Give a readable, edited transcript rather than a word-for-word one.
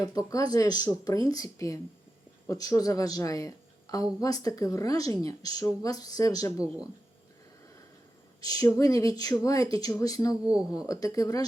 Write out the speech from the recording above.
Показує, що в принципі, от що заважає, а у вас таке враження, що у вас все вже було. Що ви не відчуваєте чогось нового. От таке враження.